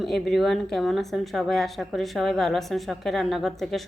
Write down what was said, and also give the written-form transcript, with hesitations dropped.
Everyone, কেমন আছেন সবাই? আশা করি সবাই ভালো আছেন। শখের রান্নাঘর থেকে।